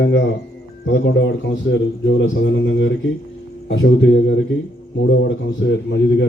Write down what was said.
విధంగా 11వ ward councillor జోగుల Sadanandam గారికి, అశోక్ తేజ గారికి, 3వ వార్డు కౌన్సిలర్ మజీద్ గారికి.